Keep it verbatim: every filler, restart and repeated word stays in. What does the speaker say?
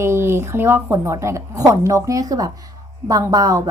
เขาเรียกว่าขนนกเนี่ยขนนกเนี่ยคือแบบบางเบา